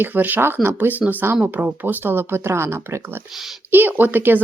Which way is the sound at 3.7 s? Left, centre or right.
Right.